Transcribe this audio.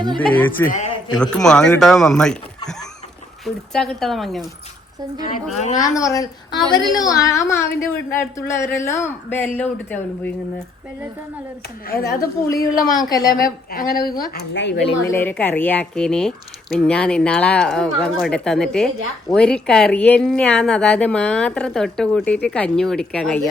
എന്റെ ചേച്ചി, ഇവക്ക് മാങ്ങ കിട്ടാതെ നന്നായി. പിടിച്ചാ കിട്ടാതെ മാങ്ങ മാങ്ങാന്ന് പറഞ്ഞാൽ അവരെല്ലാം ആ മാവിന്റെ വീടിന്റെ അടുത്തുള്ളവരെല്ലാം ബെല്ലം ഇട്ടിട്ടാവും പുഴുങ്ങുന്നത്. അത് പുളിയുള്ള മാങ്ങക്കല്ലേ അങ്ങനെ പുഴുങ്ങുക. അല്ല, ഇവളിന്നലെ ഒരു കറിയാക്കീന്. മിഞ്ഞാന്ന് ഇന്നാളെ ഇവൻ കൊണ്ടു തന്നിട്ട് ഒരു കറി തന്നെയാന്ന്, അതായത് മാത്രം തൊട്ട് കൂട്ടിയിട്ട് കഞ്ഞി കുടിക്കാൻ കഴിയും.